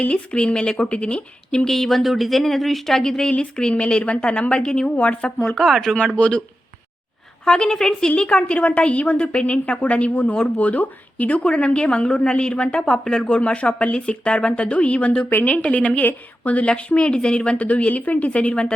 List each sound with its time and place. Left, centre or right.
0.0 s a woman's voice: left
1.6 s speech: centre
3.2 s a woman's voice: left
4.9 s speech: left
5.4 s speech: centre
6.1 s a woman's voice: left
7.4 s a woman's voice: centre
8.1 s speech: left
11.4 s a woman's voice: left
13.2 s speech: left
15.8 s a woman's voice: left
16.0 s a woman's voice: left
16.6 s a woman's voice: left
18.3 s a woman's voice: left